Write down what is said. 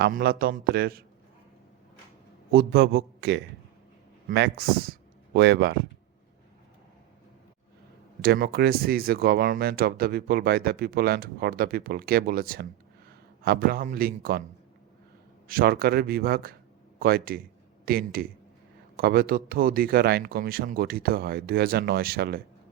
আমলাতন্ত্রের উদ্ভাবক কে? Max Weber. Democracy is a government of the people, by the people and for the people কে বলেছেন? Abraham Lincoln. সরকারের বিভাগ কয়টি? তিনটি। কবে তথ্য অধিকার আইন কমিশন গঠিত হয়? 2009 সালে।